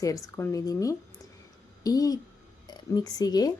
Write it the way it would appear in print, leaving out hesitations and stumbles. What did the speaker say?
ಸೇರಿಸ್ಕೊಂಡಿದ್ದೀನಿ. ಈ ಮಿಕ್ಸಿಗೆ.